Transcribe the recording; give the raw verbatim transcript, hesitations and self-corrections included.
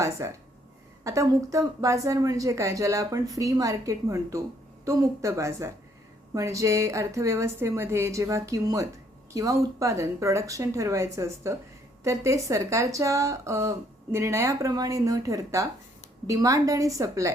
बाजार. आता मुक्त बाजार म्हणजे काय? ज्याला आपण फ्री मार्केट म्हणतो तो मुक्त बाजार म्हणजे अर्थव्यवस्थेमध्ये जेव्हा किंमत किंवा उत्पादन, प्रोडक्शन ठरवायचं असतं, तर ते सरकारच्या निर्णयाप्रमाणे न ठरता डिमांड आणि सप्लाय.